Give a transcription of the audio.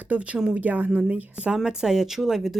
Хто в чому вдягнений. Саме це я чула від.